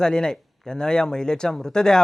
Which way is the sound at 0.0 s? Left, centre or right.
Centre.